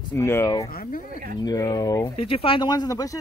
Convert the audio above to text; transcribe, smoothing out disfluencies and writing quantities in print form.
No. I'm not. No. Did you find the ones in the bushes?